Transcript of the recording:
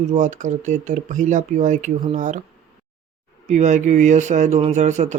सुरुवात करते. तर पहिला PYQ होणार PYQ ESI 2017.